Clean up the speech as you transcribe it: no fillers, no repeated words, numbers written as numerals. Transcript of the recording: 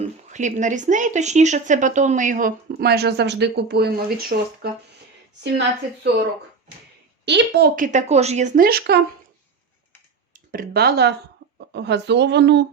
Хліб нарізний, точніше, це батон, ми його майже завжди купуємо від Шостка 17,40. І поки також є знижка, придбала газовану.